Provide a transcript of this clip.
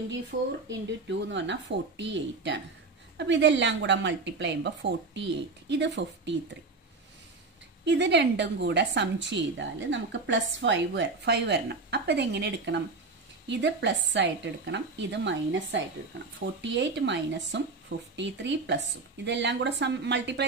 24 into 2 എന്ന് പറഞ്ഞാൽ 48 ആണ്. അപ്പോൾ ഇതെല്ലാം കൂടെ മൾട്ടിപ്ലൈ ചെയ്യുമ്പോൾ 48, ഇത് 53. ഇത് രണ്ടും കൂടെ സം ചെയ്താൽ നമുക്ക് പ്ലസ് 5 വരണം. അപ്പോൾ ഇതെങ്ങനെ എടുക്കണം? ഇത് പ്ലസ് ആയിട്ട് എടുക്കണം, ഇത് മൈനസ് ആയിട്ട് എടുക്കണം. 48 മൈനസും 53 പ്ലസും ഇതെല്ലാം കൂടെ മൾട്ടിപ്ലൈ.